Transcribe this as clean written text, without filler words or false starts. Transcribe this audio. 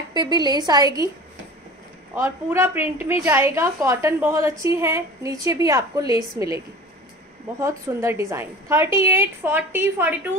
पे भी लेस आएगी और पूरा प्रिंट में जाएगा। कॉटन बहुत अच्छी है, नीचे भी आपको लेस मिलेगी। बहुत सुंदर डिज़ाइन। 38, 40, 42,